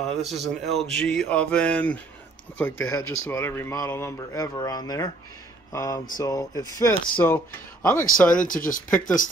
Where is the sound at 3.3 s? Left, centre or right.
Centre.